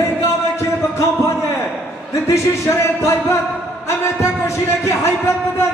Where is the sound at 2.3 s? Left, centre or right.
Left.